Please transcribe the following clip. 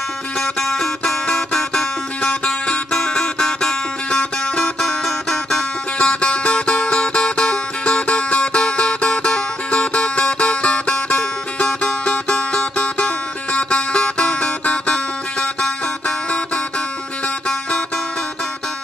(no speech)